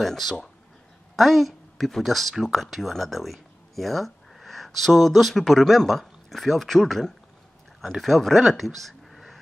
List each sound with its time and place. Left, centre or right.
0.0 s speech: centre